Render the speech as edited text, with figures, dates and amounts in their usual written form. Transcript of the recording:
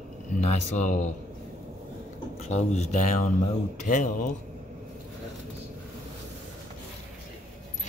Nice little closed down motel.